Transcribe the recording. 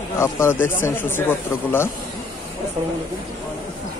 আপনারা দেখছেন সূচিপত্রগুলা।